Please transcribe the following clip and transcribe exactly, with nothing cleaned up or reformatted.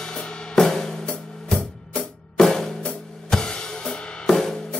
(no speech)